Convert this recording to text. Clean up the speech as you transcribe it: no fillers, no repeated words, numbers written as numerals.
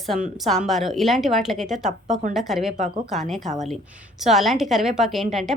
సాంబారు ఇలాంటి వాటికైతే తప్పకుండా కరివేపాకు కానే కావాలి. సో అలాంటి కరివేపాకు ఏంటంటే.